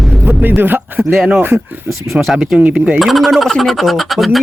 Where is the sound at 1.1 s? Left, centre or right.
Centre.